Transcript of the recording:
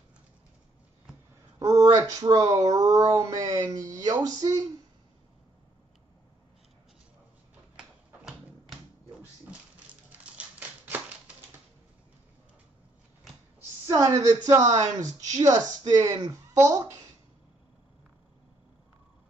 Retro Roman Josi. Sign of the Times, Justin Faulk.